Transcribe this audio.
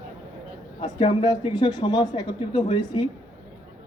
আজকে আমরা চিকিৎসক সমাজ একত্রিত হয়েছি।